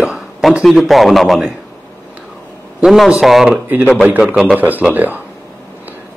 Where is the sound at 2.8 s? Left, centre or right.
Centre.